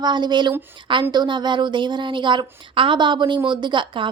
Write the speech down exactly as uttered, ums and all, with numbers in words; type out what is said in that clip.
అలివేలు అంటూ నవ్వారు దేవరాణి గారు. ఆ బాబుని ముద్దుగా.